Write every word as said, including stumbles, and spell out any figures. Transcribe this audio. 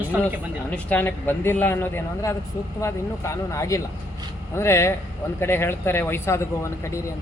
ಇನ್ನೂ ಅನುಷ್ಠಾನಕ್ಕೆ ಬಂದಿಲ್ಲ ಅನ್ನೋದೇನು ಅಂದರೆ, ಅದಕ್ಕೆ ಸೂಕ್ತವಾದ ಇನ್ನೂ ಕಾನೂನು ಆಗಿಲ್ಲ. ಅಂದರೆ ಒಂದು ಕಡೆ ಹೇಳ್ತಾರೆ ವಯಸ್ಸಾದ ಗೋವನ್ನು ಕಡೀರಿ ಅಂತ.